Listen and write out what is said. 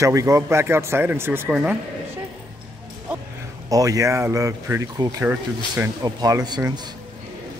Shall we go back outside and see what's going on? Sure. Oh yeah, look, pretty cool character design. Opalescence.